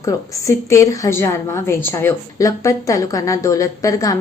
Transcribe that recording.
70,000માં વેચાયો. લખપત તાલુકાના દોલતપર ગામે.